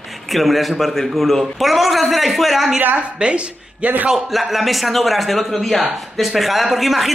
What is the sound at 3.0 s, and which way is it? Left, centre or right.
Speech, right.